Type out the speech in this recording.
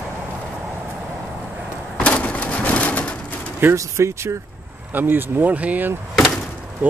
Here's the feature. I'm using one hand.